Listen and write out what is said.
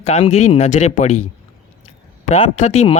કામગીરી નજરે પડી. પ્રાપ્ત થતી.